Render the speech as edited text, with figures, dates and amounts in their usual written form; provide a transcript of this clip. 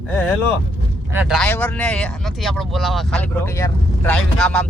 એ hello. અને driver ને નથી આપણે બોલાવવા, ખાલી ખોટી યાર ડ્રાઇવિંગ આમ આમ.